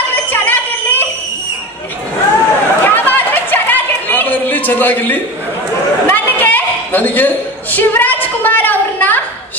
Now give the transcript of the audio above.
ಚೆನ್ನಾಗಿರ್ಲಿ, ಯಾವಾಗ್ಲೂ ಚೆನ್ನಾಗಿರ್ಲಿ, ಯಾವಾಗಲೂ ಚೆನ್ನಾಗಿರ್ಲಿ. ನನಗೆ ಶಿವರಾಜ್ ಕುಮಾರ್ ಅವ್ರನ್ನ.